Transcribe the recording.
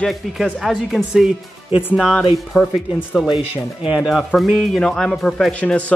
Because as you can see, it's not a perfect installation. And for me, you know, I'm a perfectionist, so